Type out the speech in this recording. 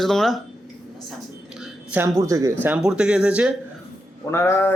তোমরা শ্যামপুর থেকে এসেছে ওনারা।